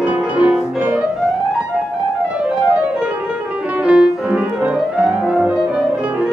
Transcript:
(no speech)